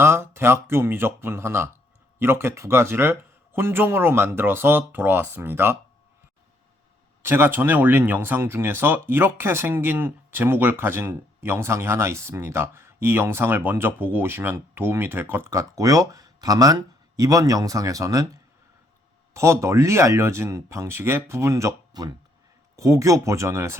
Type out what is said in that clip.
대학교 미적분 하나, 이렇게 두 가지를 혼종으로 만들어서 돌아왔습니다. 제가 전에 올린 영상 중에서 이렇게 생긴 제목을 가진 영상이 하나 있습니다. 이 영상을 먼저 보고 오시면 도움이 될 것 같고요. 다만 이번 영상에서는 더 널리 알려진 방식의 부분적분, 고교 버전을